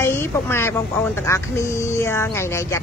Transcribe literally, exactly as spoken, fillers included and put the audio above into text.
ពុកម៉ែបងប្អូនទាំងអស់គ្នាថ្ងៃនេះយ៉ាត់។